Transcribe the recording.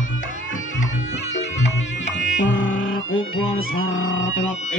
Perkumpulan Sartelap.